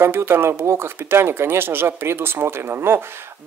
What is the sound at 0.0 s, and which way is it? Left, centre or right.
Speech, right.